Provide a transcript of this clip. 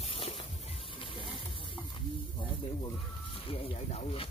Còn mất điệu quần, vợ đậu.